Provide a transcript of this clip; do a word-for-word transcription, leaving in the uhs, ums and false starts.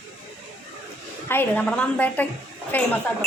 ആ, ഇത് നമ്മുടെ നന്ദേട്ടൻ ഫേമസ് ആട്ടോ.